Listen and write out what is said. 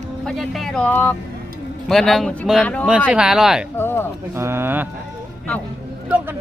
เขาจะแตะดอก 10,000 10,500 เออ อ๋อ เอาลงกัน